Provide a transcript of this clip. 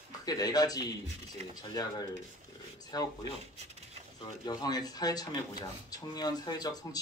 크게 네 가지 이제 전략을 세웠고요. 그래서 여성의 사회 참여 보장, 청년 사회적 성취.